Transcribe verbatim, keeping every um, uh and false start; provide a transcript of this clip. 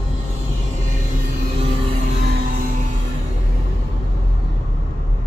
(no speech)